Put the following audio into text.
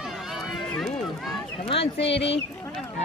Ooh. Come on, Sadie.